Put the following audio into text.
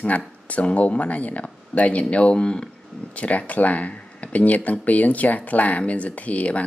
ងាត់សងំណាញាតិញោម ដែលញាតិញោមជ្រះថ្លា ពញាតទាំងពីរហ្នឹងជ្រះថ្លាមានសទ្ធាបាទ។